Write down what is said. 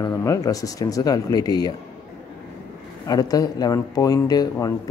നമ്മൾ resistance calculate ചെയ്യുക. അടുത്ത 11.12.